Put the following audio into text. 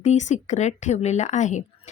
Secret ठेवलेला आहे.